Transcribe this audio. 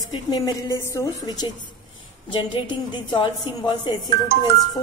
Discrete memoryless source which is generating these all symbols S0 to S4.